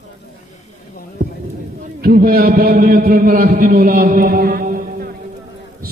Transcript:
कृपया बल नियन्त्रणमा राखिदिनु होला।